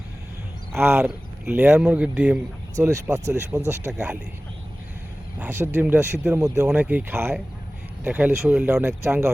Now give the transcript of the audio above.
আর layer মুরগির ডিম 40, 45, 50 টাকা হালি। হাঁসের ডিমটা শীতের মধ্যে অনেকেই খায়, এটা খাইলে শরীরটা অনেক চাঙ্গা।